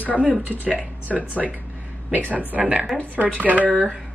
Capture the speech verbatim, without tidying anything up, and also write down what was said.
Got moved to today, so it's like, makes sense that I'm there. I'm trying to throw together.